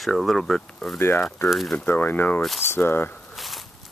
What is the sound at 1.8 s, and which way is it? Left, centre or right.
Speech, left.